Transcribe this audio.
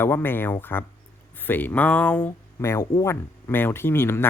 ว่าแมวครับ 肥猫 แมวอ้วน แมวที่มีน้ำหนัก